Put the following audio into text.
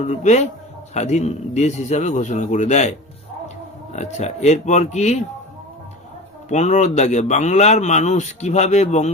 রূপে স্বাধীন দেশ হিসাবে ঘোষণা করে দেয়। আচ্ছা, এরপর কি 15 দাগে বাংলার মানুষ কিভাবে বঙ্গ